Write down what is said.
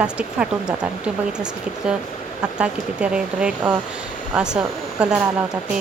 Plastic फाटून जातं. आणि तुम्ही बघितलं असेल की तिथं आत्ता किती ते रेड रेड असं कलर आला होता ते.